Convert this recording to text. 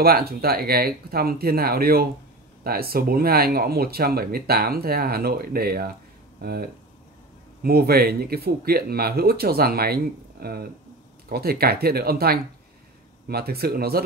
Các bạn chúng ta hãy ghé thăm Thiên Hà Audio tại số 42 ngõ 178 Thái Hà, Hà Nội để mua về những cái phụ kiện mà hữu ích cho dàn máy, có thể cải thiện được âm thanh mà thực sự nó rất.